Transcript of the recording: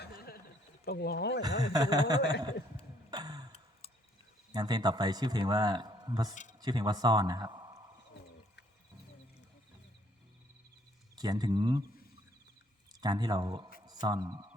ต้องร้องเลยต้องร้องเลย งานเพลงต่อไปชื่อเพลงว่าซ่อนนะครับ เขียนถึง การที่เราซ่อน